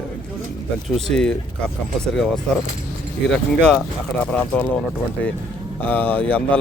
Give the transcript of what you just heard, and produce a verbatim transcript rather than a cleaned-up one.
దాన్ని చూసి కంపల్సరీగా వస్తారు. ఈ రకంగా అక్కడ ఆ ప్రాంతంలో ఉన్నటువంటి ఈ అందాలు.